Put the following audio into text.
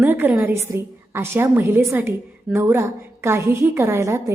न करणारी स्त्री, अशा महिलेसाठी नवरा काहीही करायला.